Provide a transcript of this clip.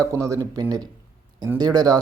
ക്കുന്നതിന് പിന്നിൽ ഇന്ത്യയുടെ.